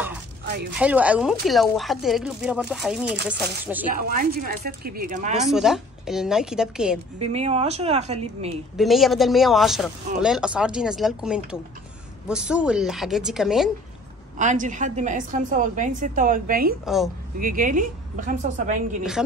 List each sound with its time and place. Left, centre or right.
0.7 s speech: centre
3.9 s a woman's voice: right
5.4 s speech: centre
7.2 s a woman's voice: centre
8.7 s speech: centre
14.4 s a woman's voice: right
16.8 s speech: centre
17.4 s a woman's voice: right
19.2 s speech: centre